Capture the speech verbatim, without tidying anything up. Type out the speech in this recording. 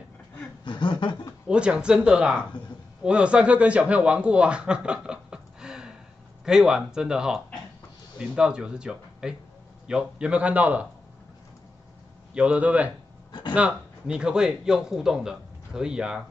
我讲真的啦，我有上课跟小朋友玩过啊，可以玩，真的哈。零到九十九，哎，有有没有看到了？有了，对不对？那你可不可以用互动的？可以啊。